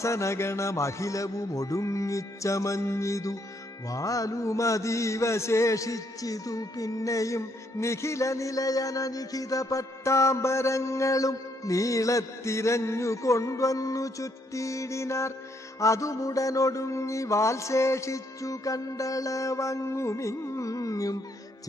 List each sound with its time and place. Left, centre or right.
0.0 s mantra: left